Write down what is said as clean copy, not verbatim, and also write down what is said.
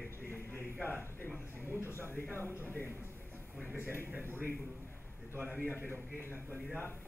Dedicada a estos temas hace muchos años, dedicada a muchos temas, un especialista en currículum de toda la vida, pero que en la actualidad